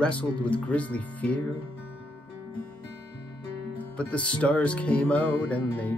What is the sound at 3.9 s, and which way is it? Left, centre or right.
Music, centre.